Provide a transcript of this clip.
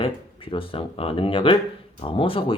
필요성, 능력을 넘어서고.